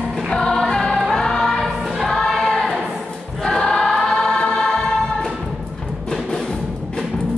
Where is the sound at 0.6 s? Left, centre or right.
Centre.